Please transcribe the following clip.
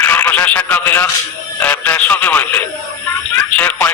সর্বশেষ শেখ হাসিনার প্রেস সচিব হয়েছে। সে।